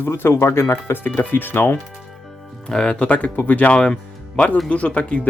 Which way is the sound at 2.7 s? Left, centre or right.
Centre.